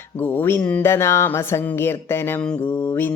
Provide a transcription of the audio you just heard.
ഗോവിന്ദനാമ സങ്കീർത്തനം. ഗോവിന്ദ.